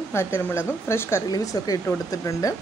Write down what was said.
വറ്റൽമുളകും ഫ്രഷ് കറി ലീവ്സും ഒക്കെ ഇട്ട് കൊടുത്തിട്ടുണ്ട്.